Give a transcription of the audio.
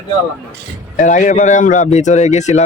এর আগের বারে আমরা ভিতরে গেছিলাম।